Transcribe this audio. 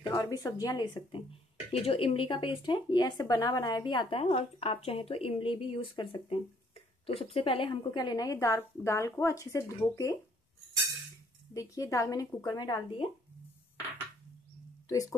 और भी सब्जियां ले सकते हैं। ये जो इमली का पेस्ट है ये ऐसे बना बनाया भी आता है और आप चाहें तो इमली भी यूज़ कर सकते हैं। तो सबसे पहले हमको क्या लेना है, ये दाल को अच्छे से धो के, देखिए दाल मैंने कुकर में डाल दी है, तो इसको